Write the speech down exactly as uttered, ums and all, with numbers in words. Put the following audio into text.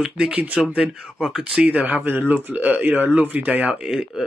Nicking something, or I could see them having a lovely, uh, you know, a lovely day out. Uh,